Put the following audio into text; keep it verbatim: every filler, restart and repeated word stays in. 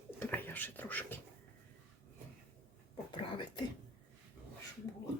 Края ще трошки поправити, щоб було.